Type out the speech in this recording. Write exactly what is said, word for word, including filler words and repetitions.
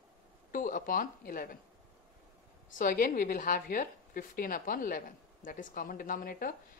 two upon eleven. So again we will have here fifteen upon eleven, that is common denominator.